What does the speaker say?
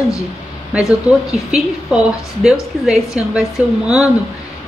Mas eu tô aqui firme e forte. Se Deus quiser, esse ano vai ser um ano.